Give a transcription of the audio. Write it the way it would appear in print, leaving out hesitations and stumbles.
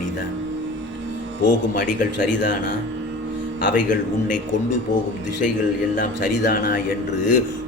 நீதான். போகும் அடிகள் சரிதானா? அவைகள் உன்னை கொண்டு போகும் திசைகள் எல்லாம் சரிதானா என்று.